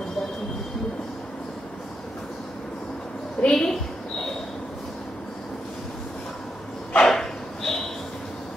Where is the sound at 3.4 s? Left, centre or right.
Left.